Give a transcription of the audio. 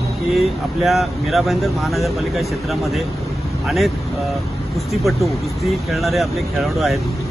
की आपल्या मीरा भाईंदर महानगरपालिका क्षेत्रामध्ये अनेक कुस्तीपटू, कुस्ती खेळणारे आपले खेळाडू आहेत.